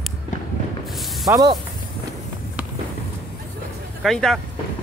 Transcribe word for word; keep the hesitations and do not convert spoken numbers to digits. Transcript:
Vamos. Cañita.